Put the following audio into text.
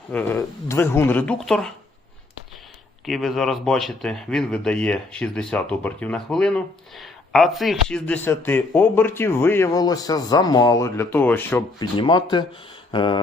Двигун-редуктор, який ви зараз бачите, він видає 60 обертів на хвилину. А цих 60 обертів виявилося замало для того, щоб піднімати.